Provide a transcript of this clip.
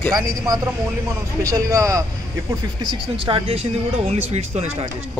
కానీ ఇది మాత్రం ఓన్లీ మనం స్పెషల్గా ఎప్పుడు 56 నుంచి స్టార్ట్ చేసింది కూడా ఓన్లీ స్వీట్స్తోనే స్టార్ట్ చేసింది.